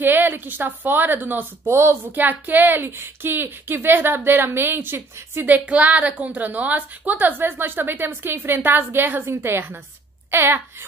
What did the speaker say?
Aquele que está fora do nosso povo, que é aquele que verdadeiramente se declara contra nós. Quantas vezes nós também temos que enfrentar as guerras internas? É.